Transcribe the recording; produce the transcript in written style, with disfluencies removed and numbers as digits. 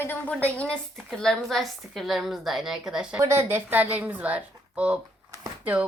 Burada yine stickerlarımız var. Stickerlarımız da aynı arkadaşlar. Burada defterlerimiz var. O.